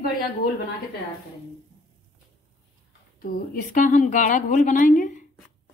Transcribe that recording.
बढ़िया घोल बना के तैयार करेंगे। तो इसका हम गाढ़ा घोल बनाएंगे।